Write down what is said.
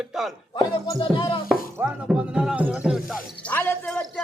விட்டால். குழந்தை பிறந்த நேரம். குழந்தை பிறந்த நேரம் அவன் இறந்து விட்டாள். காலத்தை வச்சு.